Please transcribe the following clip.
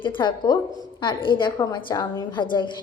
থাকো। আর এই দেখো আমার চাউমিন ভাজা।